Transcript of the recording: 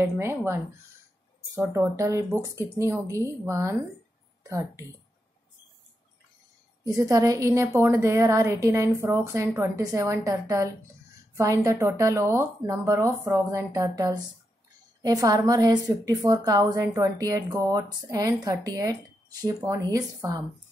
में 1। So total books कितनी होगी? 130। इसी तरह in a pond there are 89 frogs and 27 turtle. Find the total of number of frogs and turtles. A farmer has 54 cows and 28 goats and 38 sheep on his farm.